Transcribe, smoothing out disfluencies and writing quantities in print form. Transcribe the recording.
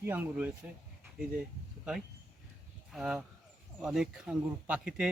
আঙ্গুর রয়েছে এই যে শুকাই, অনেক আঙ্গুর পাখিতে।